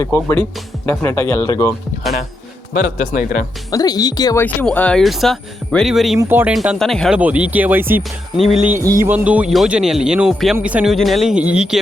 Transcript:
ಹೋಗಬೇಡಿ. ಡೆಫಿನೆಟಾಗಿ ಎಲ್ರಿಗೂ ಹಣ ಬರುತ್ತೆ ಸ್ನೇಹಿತರೆ. ಅಂದರೆ eKYC, it's a very very important ಅಂತಲೇ ಹೇಳ್ಬೋದು. eKYC ನೀವಿಲ್ಲಿ ಈ ಒಂದು ಯೋಜನೆಯಲ್ಲಿ, ಏನು PM Kisan ಯೋಜನೆಯಲ್ಲಿ.